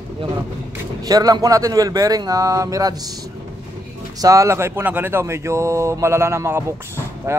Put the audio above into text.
Yung ano. Share lang po natin wheel bearing Mirage. Sa lagay po na ganito, medyo malala na mga box. Kaya